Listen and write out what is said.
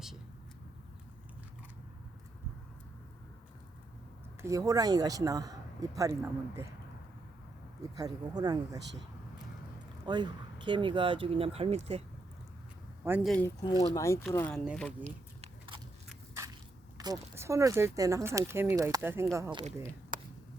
이게 호랑이 가시나 이파리 나무인데, 이파리고 호랑이 가시. 어휴, 개미가 아주 그냥 발밑에 완전히 구멍을 많이 뚫어놨네 거기. 뭐 손을 댈 때는 항상 개미가 있다 생각하고 돼요.